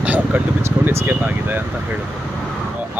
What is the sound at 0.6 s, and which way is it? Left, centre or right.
Speech, right.